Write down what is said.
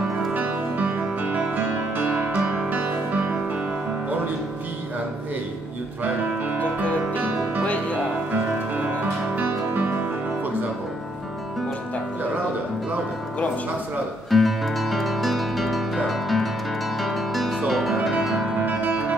Only P and A you try. Только P и A. For example. Можно так. Yeah, louder, louder. Громче. Much louder. Yeah. So.